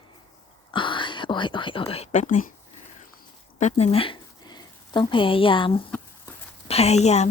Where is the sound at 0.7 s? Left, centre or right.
Centre.